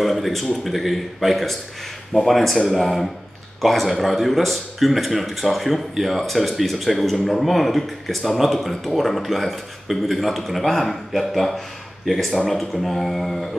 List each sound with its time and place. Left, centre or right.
0.0 s speech: centre